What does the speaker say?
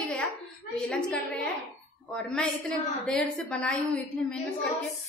गया। तो ये लंच कर रहे हैं और मैं इतने देर से बनाई हूँ, इतनी मेहनत करके।